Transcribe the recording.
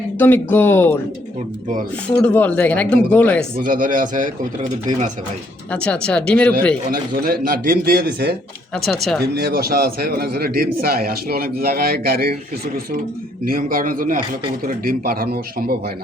একদমই গোল। Football. Football দেখেন, একদম গোল হয়েছে। গোজা ধরে আছে কবুতরের, কিন্তু ডিম আছে ভাই। আচ্ছা আচ্ছা, ডিমের উপরে। অনেক জনে না ডিম দিয়ে দিছে। আচ্ছা আচ্ছা। ডিম নিয়ে বসা আছে, অনেক জনে ডিম চায়। আসলে অনেক জায়গায় গাড়ির কিছু কিছু নিয়ম কারণের জন্য আসলে কবুতরের ডিম পাঠানো সম্ভব হয় না।